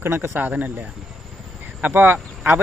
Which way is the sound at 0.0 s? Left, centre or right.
Right.